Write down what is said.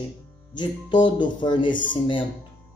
de todo o fornecimento.